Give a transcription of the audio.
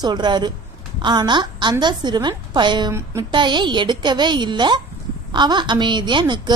சொல்றாரு. ஆனா அந்த சிறுவன் மிட்டாயை எடுக்கவே இல்லை. அவன் அமைதியா நிற்க.